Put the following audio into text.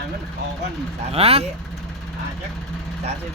มันเข้ากัน ฮะ 30 วิ จัก 30